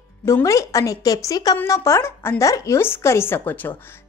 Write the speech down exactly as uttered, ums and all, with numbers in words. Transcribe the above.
ડુંગળી અને કેપ્સિકમનો પણ અંદર યુઝ કરી શકો છો.